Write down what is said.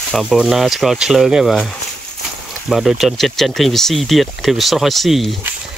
បងប្អូនណាស្គាល់ឆ្លើងទេបាទបាទដូចជនជាតិចិនឃើញវាស៊ីទៀតឃើញវាស្រស់ឲ្យស៊ី។